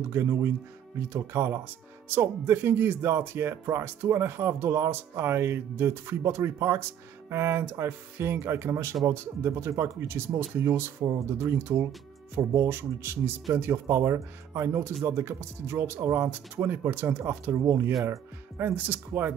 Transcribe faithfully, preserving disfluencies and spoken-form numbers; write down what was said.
Genuine LiitoKalas. So the thing is that, yeah, price two and a half dollars. I did three battery packs, and I think I can mention about the battery pack, which is mostly used for the drilling tool for Bosch, which needs plenty of power. I noticed that the capacity drops around twenty percent after one year, and this is quite